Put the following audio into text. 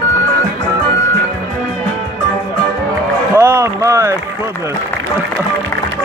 Oh my goodness.